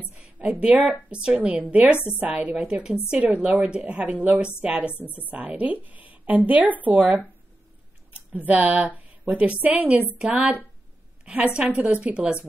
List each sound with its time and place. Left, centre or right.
0.2 s a woman's voice: right
2.6 s a woman's voice: centre
3.3 s a woman's voice: right
8.3 s a woman's voice: right
10.2 s a woman's voice: centre
11.2 s a woman's voice: right